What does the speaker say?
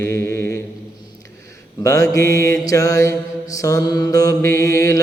বাগিচায় ছন্দ।